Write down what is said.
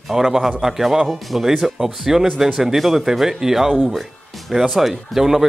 Ahora bajas aquí abajo donde dice opciones de encendido de TV y AV. Le das ahí. Ya una vez